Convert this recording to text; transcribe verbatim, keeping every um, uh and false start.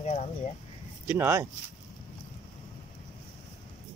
Ra làm gì vậy? Chín rồi.